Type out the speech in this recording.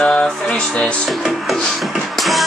Finish this.